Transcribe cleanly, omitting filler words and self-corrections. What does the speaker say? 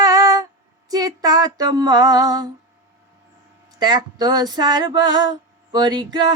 চিত্তাত্মা ত্যক্ত সর্ব পরিগ্রহ।